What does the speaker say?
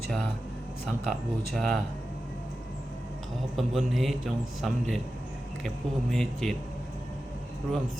ชา สังฆบูชา ขอผลบุญนี้จงสำเร็จแก่ผู้มีจิต ร่วม